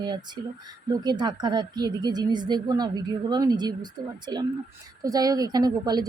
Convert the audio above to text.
যাচ্ছিলো। লোকের ধাক্কাধাক্কি, এদিকে জিনিস দেখবো না ভিডিও করবো আমি নিজেই বুঝতে পারছিলাম না। তো যাই হোক, এখানে গোপালের।